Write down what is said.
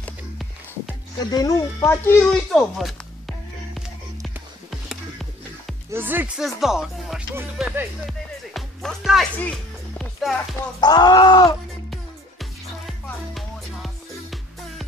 Că de nu, fachirul is over. Eu zic să-ți dau acum, știi? O stai și! Tu stai acolo. Aaaa!